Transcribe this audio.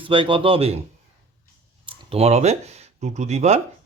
By কত হবে তোমার? হবে 2 to the power.